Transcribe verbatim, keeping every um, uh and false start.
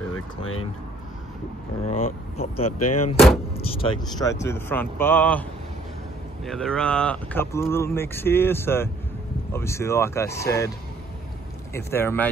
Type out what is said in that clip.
Really clean. All right, pop that down. Just take you straight through the front bar. Now there are a couple of little nicks here, so obviously, like I said, if they're a major